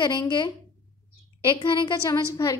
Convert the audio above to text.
करेंगे। 1 खाने का चम्मच भर।